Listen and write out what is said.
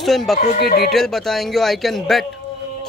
तो इन बकरों की डिटेल बताएंगे। I can bet.